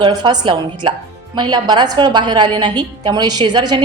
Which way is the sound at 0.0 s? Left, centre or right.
Centre.